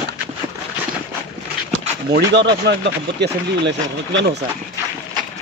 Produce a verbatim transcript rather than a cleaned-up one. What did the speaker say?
মৰিগাঁৱতো আপোনাৰ কিবা সম্পত্তি আছে বুলি ওলাইছে, কিমান সঁচা?